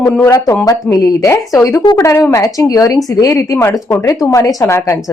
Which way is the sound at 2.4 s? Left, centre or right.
Left.